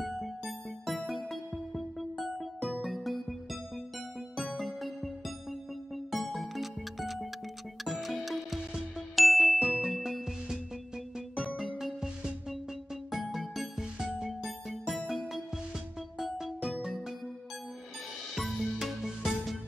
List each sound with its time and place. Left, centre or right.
0.0 s music: centre
4.6 s music: centre
9.1 s ding: centre
11.1 s music: right
11.5 s music: centre
18.3 s music: centre